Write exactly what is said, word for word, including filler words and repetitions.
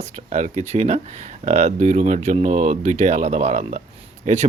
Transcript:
আর কিছুই না। দুই রুমের জন্য দুইটাই আলাদা বারান্দা। এ হচ্ছে।